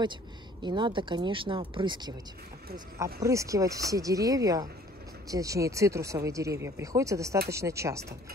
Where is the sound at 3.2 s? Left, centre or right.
Centre.